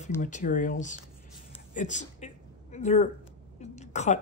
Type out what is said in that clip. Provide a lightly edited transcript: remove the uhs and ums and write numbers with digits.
Materials. They're cut.